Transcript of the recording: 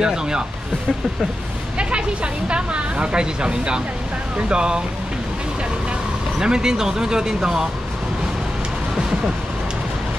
较重要。要开启小铃铛吗？然后开启小铃铛。小铃铛。叮咚。开启小铃铛。你那边叮咚，这边就叮咚哦。